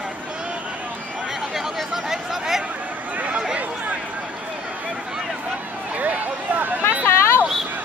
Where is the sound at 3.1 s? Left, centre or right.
Right.